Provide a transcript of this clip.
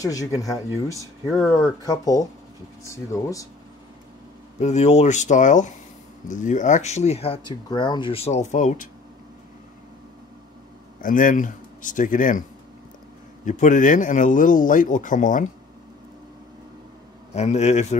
You can use. Here are a couple, if you can see those. Bit of the older style that you actually had to ground yourself out and then stick it in. You put it in and a little light will come on, and if